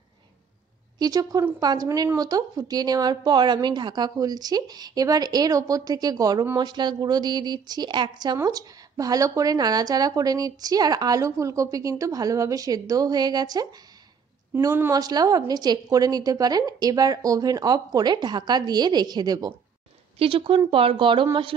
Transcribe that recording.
কিছুক্ষণ 5 মিনিট মতো ফুটিয়ে নেওয়ার পর আমি ঢাকা খুলছি। এবার এর ওপর থেকে গরম মশলা গুঁড়ো দিয়ে দিচ্ছি 1 চামচ। ভালো করে নাড়াচাড়া করে নিচ্ছি। আর আলু ফুলকপি কিন্তু ভালোভাবে সেদ্ধও হয়ে গেছে। নুন মশলাও আপনি চেক করে নিতে পারেন। এবার ওভেন অফ করে ঢাকা দিয়ে রেখে দেব। কিছুক্ষণ পর গরম মশলা।